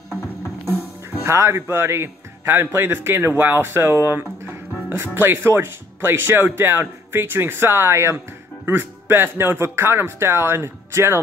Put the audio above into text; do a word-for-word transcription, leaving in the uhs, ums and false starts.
Hi everybody, haven't played this game in a while, so um, let's play Sword Play Showdown featuring Psy, um, who's best known for Gangnam Style and Gentleman.